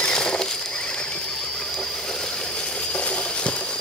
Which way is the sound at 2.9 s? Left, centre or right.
Left.